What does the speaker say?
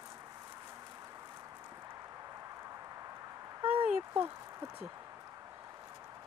아, 예뻐. 그치?